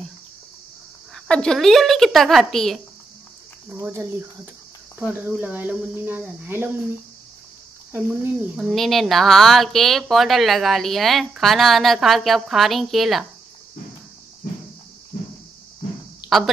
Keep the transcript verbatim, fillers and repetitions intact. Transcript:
और जल्दी जल्दी कितना खाती है? बहुत जल्दी खा तो पाउडर लगा लो मुन्नी ना जाना है। लो मुन्नी, अरे मुन्नी नहीं है। मुन्नी ने नहा के पाउडर लगा लिया है, खाना आना खा के अब खा रही केला। अब।